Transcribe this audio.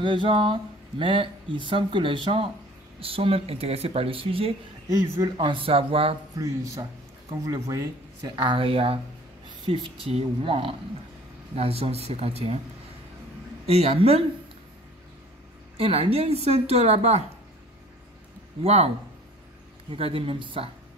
Les gens, mais il semble que les gens sont même intéressés par le sujet et ils veulent en savoir plus. Comme vous le voyez, c'est Area 51, la zone 51. Et il y a même un Alien Center là-bas. Waouh! Regardez même ça.